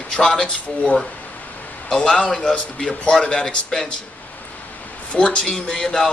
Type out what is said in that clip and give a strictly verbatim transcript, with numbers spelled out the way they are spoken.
Electronics for allowing us to be a part of that expansion. fourteen million dollars.